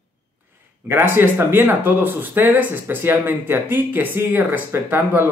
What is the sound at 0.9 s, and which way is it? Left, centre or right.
Speech, right.